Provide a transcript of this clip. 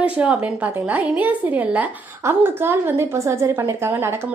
விஷயம் அப்படின்னு பார்த்தீங்கன்னா, இனியா சீரியல்ல அவங்க கால் வந்து இப்போ சர்ஜரி பண்ணிருக்காங்க, நடக்க.